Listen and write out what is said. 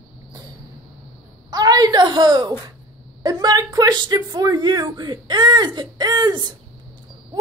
Idaho! And my question for you is,